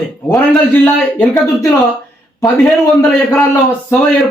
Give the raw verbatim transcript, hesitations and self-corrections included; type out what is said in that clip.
వరంగల్ జిల్లా ఎల్కతుర్తిలో పదిహేను వందల ఎకరాల్లో సవ.